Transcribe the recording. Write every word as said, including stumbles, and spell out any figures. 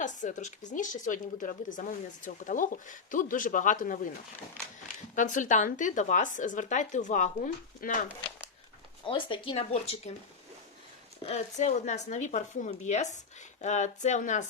Трошки пізніше, сьогодні буду робити замовлення з цього каталогу. Тут дуже багато новинок. Консультанти, до вас, звертайте увагу на ось такі наборчики. Е, Це у нас нові парфуми B S. Це у нас